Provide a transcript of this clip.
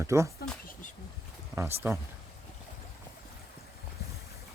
Tu? Stąd przyszliśmy. A, stąd.